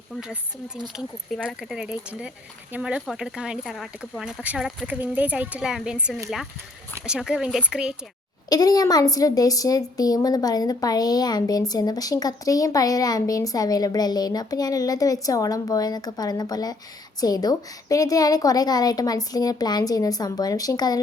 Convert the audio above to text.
അപ്പം ഡ്രസ്സും ജിമിക്കും കുപ്പികളൊക്കെ ഇട്ട് റെഡി ആയിട്ടുണ്ട്. നമ്മൾ ഫോട്ടോ എടുക്കാൻ വേണ്ടി തറവാട്ടിലേക്ക് പോവാണ്. പക്ഷേ അവിടെ അത്രയ്ക്ക് വിൻറ്റേജ് ആയിട്ടുള്ള ആംബിയൻസ് ഒന്നുമില്ല. പക്ഷെ നമുക്ക് വിൻറ്റേജ് ക്രിയേറ്റ് ചെയ്യാം. ഇതിന് ഞാൻ മനസ്സിൽ ഉദ്ദേശിച്ച തീം എന്ന് പറയുന്നത് പഴയ ആംബിയൻസ് ആയിരുന്നു. പക്ഷേ എനിക്ക് അത്രയും പഴയൊരു ആംബിയൻസ് അവൈലബിൾ അല്ലായിരുന്നു. അപ്പോൾ ഞാനുള്ളത് വെച്ച് ഓണം പോയെന്നൊക്കെ പറയുന്ന പോലെ ചെയ്തു. പിന്നെ ഇത് ഞാൻ കുറേ കാലമായിട്ട് മനസ്സിലിങ്ങനെ പ്ലാൻ ചെയ്യുന്ന ഒരു സംഭവമാണ്. പക്ഷേ എനിക്കതിനുള്ള